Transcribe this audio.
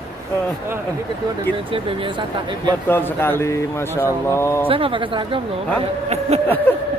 Ini ketua DPC PBSA Taib ya. Betul sekali, Masya Allah. Saya nggak pakai seragam loh. Hah?